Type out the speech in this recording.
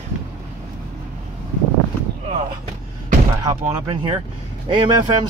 I hop on up in here. AM, FM